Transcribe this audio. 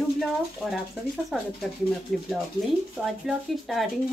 Blog और आप सभी का स्वागत करती हूँ मैं अपने ब्लॉग में। तो आज ब्लॉग की स्टार्टिंग।